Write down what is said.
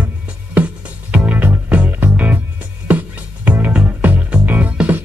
(no speech)